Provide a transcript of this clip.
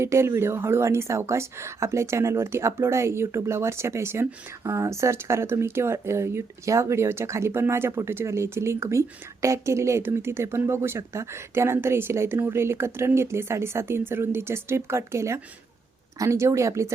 Detail video हळू आणि सावकाश आपल्या चॅनलवरती अपलोड आहे. यूट्यूबला वर्षा फॅशन सर्च करा तुम्ही किंवा ह्या व्हिडिओच्या खाली पण माझ्या फोटोच्या खाली याची लिंक मी टॅग केलेली आहे, तुम्ही तिथे पण बघू शकता. त्यानंतर हे शिलाईतून उरलेली कतरण घेतले, 7.5 इंच रुंदीच्या स्ट्रीप कट केल्या आणि जेवढी आपली.